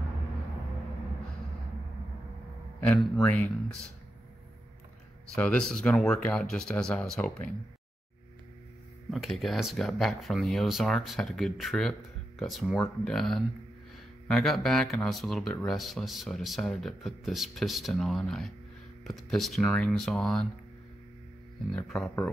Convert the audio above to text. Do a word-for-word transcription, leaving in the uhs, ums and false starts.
and rings. So this is gonna work out just as I was hoping. Okay guys, I got back from the Ozarks, had a good trip, got some work done. And I got back and I was a little bit restless, so I decided to put this piston on. I put the piston rings on in their proper